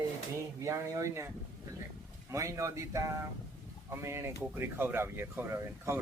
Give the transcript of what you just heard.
ભીં વિયાણી હોય ને એટલે મહિનો દીતા અમે એને કુકરી ખવડાવીએ, ખવડાવીએ.